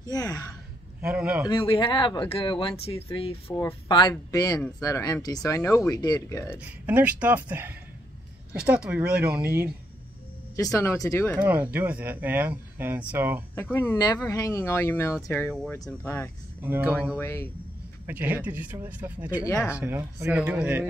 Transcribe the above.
Yeah. I don't know. I mean, we have a good 1, 2, 3, 4, 5 bins that are empty, so I know we did good. And there's stuff that we really don't need. Just don't know what to do with it. I don't know what to do with it, man. And so, like, we're never hanging all your military awards and plaques and going away. But you hate to just throw that stuff in the trash, you know? What are you gonna do with it?